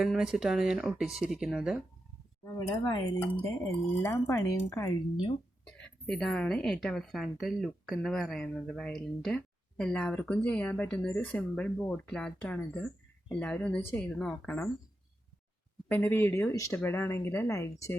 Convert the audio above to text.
വെച്ചിട്ടാണ് ഞാൻ ഒട്ടിച്ചിരിക്കുന്നത്. നമ്മുടെ വയലിന്റെ എല്ലാം പണിയും കഴിഞ്ഞു. ഇതാണ് ഏറ്റവും അവസാനത്തെ ലുക്ക് എന്ന് പറയുന്നത് വയലിന്റെ. എല്ലാവർക്കും ചെയ്യാൻ പറ്റുന്നൊരു സിമ്പിൾ ബോട്ടിൽ ആർട്ടാണിത്. എല്ലാവരും ഒന്ന് ചെയ്ത് നോക്കണം. അപ്പം എന്റെ വീഡിയോ ഇഷ്ടപ്പെടുകയാണെങ്കിൽ ലൈക്ക് ചെയ്യുക.